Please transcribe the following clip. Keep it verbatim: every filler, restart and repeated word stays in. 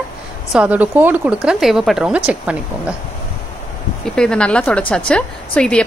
So அதோட கோடு கொடுக்குறேன், தேவைப்படுறவங்க செக் பண்ணிக்கோங்க. இப்போ இதை நல்லா தொடச்சாச்சு. ஸோ இது.